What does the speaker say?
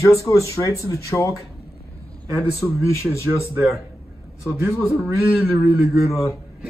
Just go straight to the choke and the submission is just there. So this was a really, really good one.